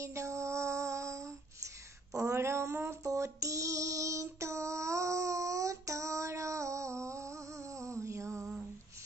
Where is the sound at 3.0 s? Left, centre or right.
Right.